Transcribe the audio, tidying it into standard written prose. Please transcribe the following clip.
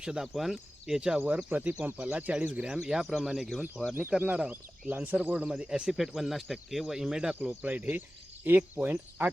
औषध आपण याच्यावर प्रतिपंपाला 40 ग्रॅम याप्रमाणे घेऊन फवारणी करणार आहोत. लान्सर गोल्डमध्ये ॲसिफेट 50% व इमेडाक्लोप्राईड हे 1.8.